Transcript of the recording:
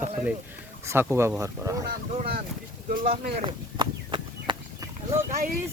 তখন এই সাঁকো ব্যবহার করা হয়।